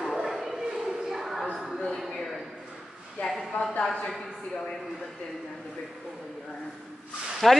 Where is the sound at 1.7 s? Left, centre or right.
Centre.